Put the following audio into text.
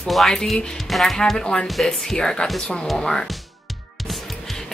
School ID, and I have it on this here. I got this from Walmart.